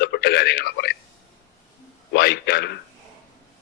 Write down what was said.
ബന്ധപ്പെട്ട കാര്യങ്ങളാണ് പറയുന്നത്. വായിക്കാനും.